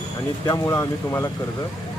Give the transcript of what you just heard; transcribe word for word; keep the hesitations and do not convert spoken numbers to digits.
आणि त्यामुळं आम्ही तुम्हाला कर्ज.